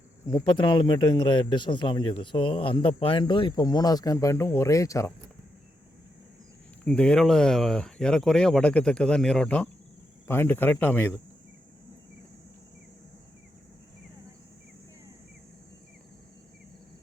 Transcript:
34 மீட்டருங்கிற டிஸ்டன்ஸில் அமைஞ்சது. ஸோ அந்த பாயிண்ட்டும் இப்போ மூணாவது ஸ்கேன் பாயிண்ட்டும் ஒரே சரம். இந்த ஏரியாவில் ஏறக்குறைய வடக்கு தெற்கு தான் நீரோட்டம். பாயிண்ட்டு கரெக்டாக அமையுது.